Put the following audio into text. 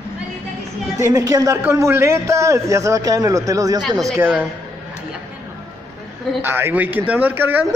Y tiene que andar con muletas. Ya se va a quedar en el hotel los días que nos quedan. Ay, güey, ¿quién te va a andar cargando?